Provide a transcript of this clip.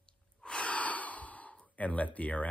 And let the air